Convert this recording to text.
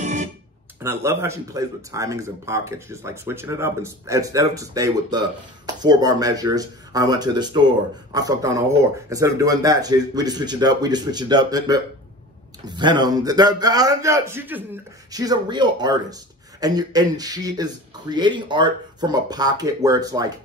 And I love how she plays with timings and pockets, just like switching it up. And instead of to stay with the 4-bar measures, I went to the store, I fucked on a whore. Instead of doing that, we just switch it up, we just switch it up. Venom. She's a real artist. And she is creating art from a pocket where it's like,